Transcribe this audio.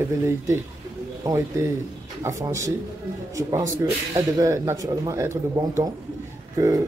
Velléités ont été affranchies. Je pense qu'elle devait naturellement être de bon ton que